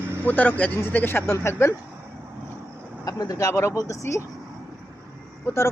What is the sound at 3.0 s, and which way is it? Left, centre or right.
Speech, left.